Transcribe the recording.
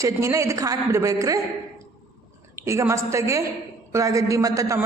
ಚಟ್ನಿನ ಇದಕ್ಕೆ ಹಾಕಿಬಿಡ್ಬೇಕ್ರಿ. ಈಗ ಮಸ್ತಾಗಿ ಉಳ್ಳಾಗಡ್ಡಿ ಮತ್ತು.